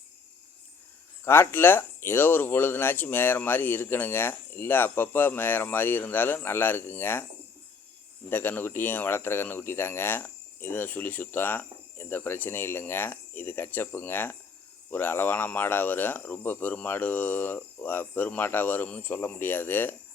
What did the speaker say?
காட்டில் ஏதோ ஒரு பொழுதுனாச்சும் மேயிற மாதிரி இருக்கணுங்க. இல்லை அப்பப்போ மேயிற மாதிரி இருந்தாலும் நல்லா இருக்குங்க. இந்த கன்றுக்குட்டியும் வளர்த்துற கன்றுக்குட்டி தாங்க. இதுவும் சுழி சுத்தம், எந்த பிரச்சனையும் இல்லைங்க. இது கச்சப்புங்க. ஒரு அளவான மாடாக வரும். ரொம்ப பெருமாட்டாக வரும்னு சொல்ல முடியாது.